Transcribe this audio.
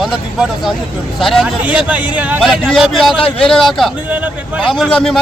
100 దిగుబాటు వస్తుందని చెప్పారు. సరే అని చెప్పి మళ్ళీ డిఏపి కాక వేరే కాక మామూలుగా మేము.